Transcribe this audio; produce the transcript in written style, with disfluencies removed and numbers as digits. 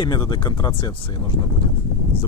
Методы контрацепции нужно будет.